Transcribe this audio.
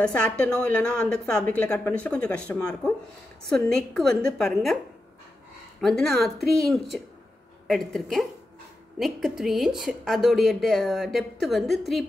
சாட்டனோ இல்லைனா அந்த ஃபேப்ரிக்கில் கட் பண்ணிச்சுன்னா கொஞ்சம் கஷ்டமாக இருக்கும். ஸோ நெக்கு வந்து பாருங்கள், வந்து நான் 3 இன்ச் எடுத்திருக்கேன். நெக்கு 3 இன்ச், அதோடைய டெப்த்து வந்து 3.